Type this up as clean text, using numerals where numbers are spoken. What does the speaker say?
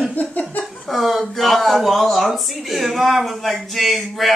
Oh, God. Off the Wall on CD. If I was like James Brown.